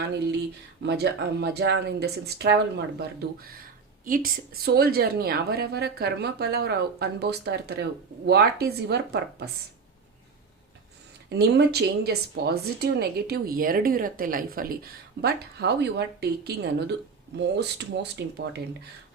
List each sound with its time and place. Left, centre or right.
0.0 s a woman's voice: right
11.3 s a woman's voice: right